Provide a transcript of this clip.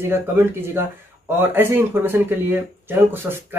Comment कीजिएगा और ऐसे इन्फॉर्मेशन के लिए चैनल को सब्सक्राइब।